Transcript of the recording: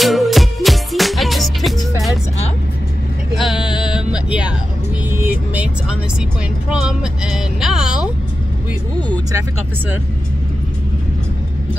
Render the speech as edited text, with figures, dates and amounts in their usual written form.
I just picked Fadz up. Yeah, we met on the Sea Point prom, and now we, ooh, traffic officer.